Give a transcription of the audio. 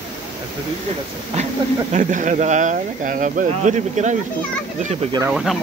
دغه لکه هغه بل ځغې پکې راویستو، ځغې پکې راولم.